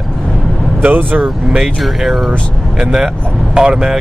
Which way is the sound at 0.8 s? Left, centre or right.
Right.